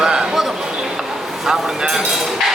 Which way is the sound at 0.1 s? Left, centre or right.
Centre.